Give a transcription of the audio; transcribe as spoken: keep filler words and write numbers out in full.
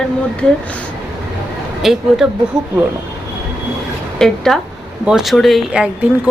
মধ্যে এই পুজোটা বহু পুরনো। এটা বছরে এই একদিন।